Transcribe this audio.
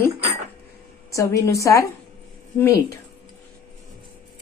चवीनुसार मीठ.